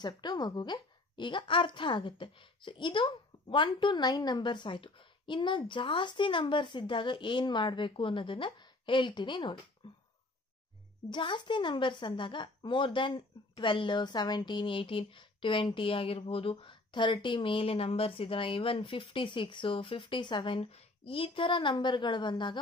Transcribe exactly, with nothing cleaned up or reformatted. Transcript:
Concept ಮಗುಗೆ ಈಗ ಅರ್ಥ ಆಗುತ್ತೆ. ಸೊ ಇದು one to nine numbers ಆಯಿತು. ಇನ್ನು ಜಾಸ್ತಿ ನಂಬರ್ಸ್ ಇದ್ದಾಗ ಏನು ಮಾಡಬೇಕು ಅನ್ನೋದನ್ನು ಹೇಳ್ತೀನಿ ನೋಡಿ. ಜಾಸ್ತಿ ನಂಬರ್ಸ್ ಅಂದಾಗ more than twelve, seventeen, eighteen, twenty ಆಗಿರ್ಬೋದು, ಥರ್ಟಿ ಮೇಲೆ ನಂಬರ್ಸ್ ಇದ್ರೆ, even fifty six, fifty seven ಈ ಥರ ನಂಬರ್ಗಳು ಬಂದಾಗ.